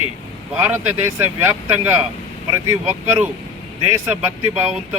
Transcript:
భారతదేశ వ్యాప్తంగా ప్రతి ఒక్కరూ దేశభక్తి భావంతో.